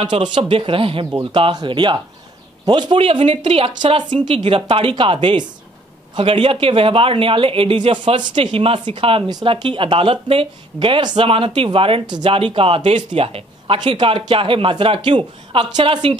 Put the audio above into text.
और सब देख रहे हैं बोलता खगड़िया। भोजपुरी अभिनेत्री अक्षरा सिंह की गिरफ्तारी का आदेश खगड़िया के व्यवहार न्यायालय एडीजे फर्स्ट हिमा शिखा मिश्रा की अदालत ने गैर जमानती वारंट जारी का आदेश दिया है। आखिरकार क्या है माजरा, क्यों अक्षरा सिंह?